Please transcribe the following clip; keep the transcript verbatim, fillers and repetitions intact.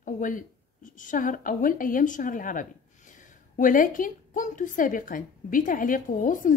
أول شهر، أول أيام الشهر العربي. ولكن قمت سابقا بتعليق غصن.